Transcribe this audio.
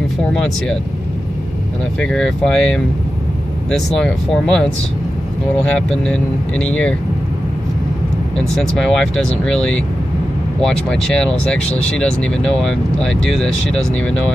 4 months yet. And I figure if I am this long at 4 months, what'll happen in a year? And since my wife doesn't really watch my channels, actually she doesn't even know I do this. She doesn't even know.